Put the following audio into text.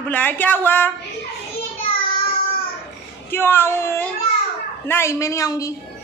बुलाया, क्या हुआ? क्यों आऊं? नहीं, मैं नहीं आऊंगी।